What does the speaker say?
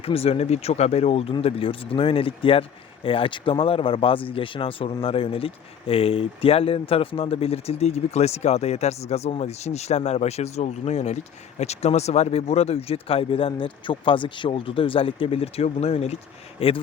Üzerine birçok haberi olduğunu da biliyoruz. Buna yönelik diğer açıklamalar var bazı yaşanan sorunlara yönelik. Diğerlerinin tarafından da belirtildiği gibi klasik ağda yetersiz gaz olmadığı için işlemler başarısız olduğuna yönelik açıklaması var ve burada ücret kaybedenler çok fazla kişi olduğu da özellikle belirtiyor. Buna yönelik Edward